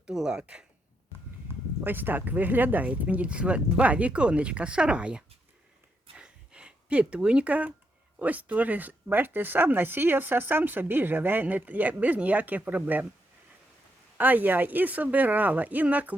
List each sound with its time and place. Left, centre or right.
0.0 s speech: centre
1.8 s speech: right
6.1 s a sound: centre
8.2 s speech: right
14.2 s speech: right